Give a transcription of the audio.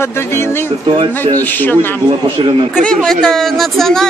До війни Ситуація сьогодні навіщо нам? була поширена. Крым – это национальный.